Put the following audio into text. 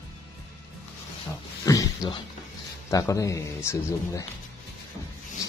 Đó. Rồi ta có thể sử dụng đây.